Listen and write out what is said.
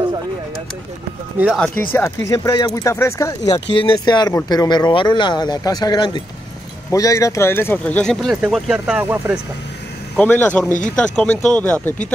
Mira, aquí siempre hay agüita fresca y aquí en este árbol, pero me robaron la taza grande. Voy a ir a traerles otra. Yo siempre les tengo aquí harta agua fresca. Comen las hormiguitas, comen todo. Vea, Pepita.